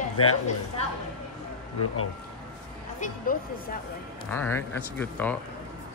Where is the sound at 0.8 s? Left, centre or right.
Left.